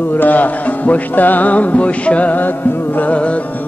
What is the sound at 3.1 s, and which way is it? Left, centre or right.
Music, left.